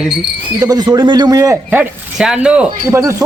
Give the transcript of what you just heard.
એ તો બધું છોડી મેલ્યું મેં, હેડ. શાનું? એ બધું.